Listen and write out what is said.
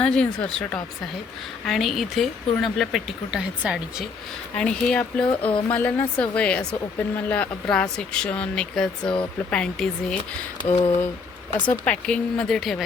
जीन्सवरचे tops आहेत आणि इथे पूर्ण आपलं पेटीकोट आहेत साडीचे. आणि हे आपलं मला ना सवय आहे असं ओपन, मला ब्रा सेक्शन, नेकरचं, आपलं पॅन्टीज हे असं पॅकिंगमध्ये ठेवायचं.